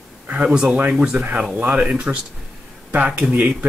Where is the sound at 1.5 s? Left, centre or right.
Right.